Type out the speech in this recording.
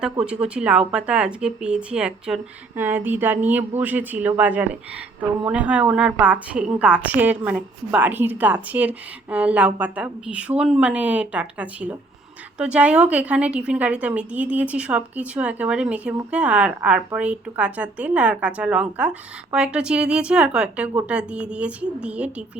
কচি কচি লাউ পাতা আজকে পেয়েছি, একজন দিদা নিয়ে বসেছিল বাজারে। তো মনে হয় ওনার গাছের মানে বাড়ির গাছের লাউ পাতা ভীষণ মানে টাটকা ছিল। তো যাই হোক, এখানে টিফিন গাড়িতে আমি দিয়ে দিয়েছি সব কিছু একেবারে মেখে মুখে। আর তারপরে একটু কাঁচা তেল আর কাঁচা লঙ্কা কয়েকটা চিড়ে দিয়েছি আর কয়েকটা গোটা দিয়ে দিয়েছি, দিয়ে টিফিন।